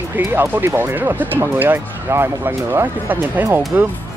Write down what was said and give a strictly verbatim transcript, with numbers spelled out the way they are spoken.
Không khí ở phố đi bộ này rất là thích mọi người ơi. Rồi một lần nữa chúng ta nhìn thấy Hồ Gươm.